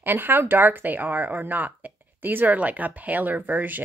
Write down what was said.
And how dark they are or not. These are like a paler version.